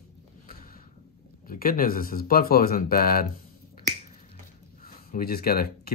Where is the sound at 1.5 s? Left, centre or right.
Left.